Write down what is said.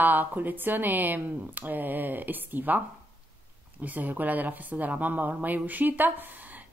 Collezione estiva, visto che quella della festa della mamma ormai è uscita.